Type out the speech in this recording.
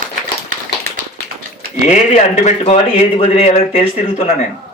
ఏది అంటు పెట్టుకోవాలి, ఏది వదిలేయాలని తెలిసి తిరుగుతున్నా నేను.